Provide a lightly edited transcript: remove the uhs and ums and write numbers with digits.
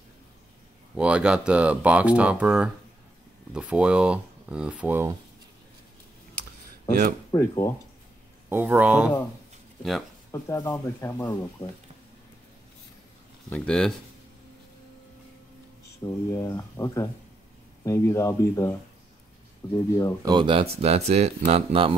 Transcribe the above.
Well, I got the box Cool. topper, the foil, and the foil. Yep. That's pretty cool. Overall, yep. Put that on the camera real quick. Like this. So yeah, okay. Maybe that'll be the video. Oh, that's it. Not.